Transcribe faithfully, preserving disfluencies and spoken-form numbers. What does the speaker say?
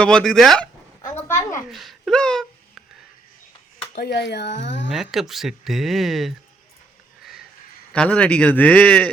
பார்த்துக்குதே. அங்க பாருங்க. ஐயோ. Makeup set, colour அடிக்கிறது.